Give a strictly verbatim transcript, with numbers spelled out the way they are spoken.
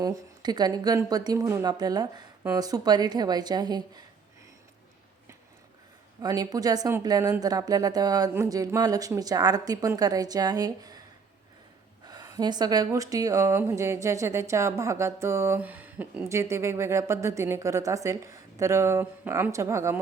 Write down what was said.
ठिकाणी गणपती म्हणून आपल्याला सुपारी ठेवायची आहे. आणि पूजा संपल्यानंतर आपल्याला त्या म्हणजे महालक्ष्मीच्या आरती पण करायची आहे. हे सगळ्या गोष्टी म्हणजे ज्याच्या त्याच्या भागात जे ते वेगवेगळ्या पद्धतीने करत असेल, तर आमच्या भागामध्ये.